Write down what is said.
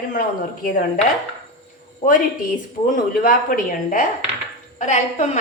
മുളക് നുറുക്കിയതുണ്ട്, 1 ടീസ്പൂൺ ഉലുവാപ്പൊടിയുണ്ട്, ഒരല്പം.